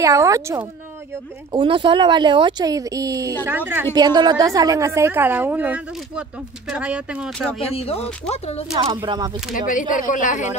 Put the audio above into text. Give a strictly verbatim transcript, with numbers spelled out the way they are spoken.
A ocho. Uno solo vale ocho y, y, y pidiendo los dos salen a seis cada uno. Su foto, pero ahí yo tengo otra. Yo pedí dos, cuatro los No, broma, me pediste el colágeno.